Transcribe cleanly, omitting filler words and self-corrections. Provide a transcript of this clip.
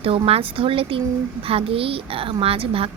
তো মাছ ধরলে তিন ভাগেই মাছ ভাগ।